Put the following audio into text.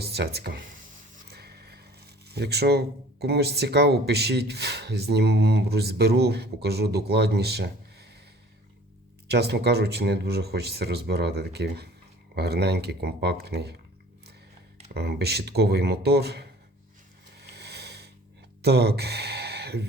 Цяцька. Якщо комусь цікаво, пишіть, зніму, розберу, покажу докладніше. Чесно кажучи, не дуже хочеться розбирати такий гарненький, компактний, безщітковий мотор. Так.